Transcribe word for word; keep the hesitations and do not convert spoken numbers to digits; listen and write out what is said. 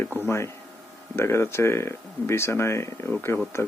ঘুমায়, দেখা যাচ্ছে বিছানায় ওকে হত্যা।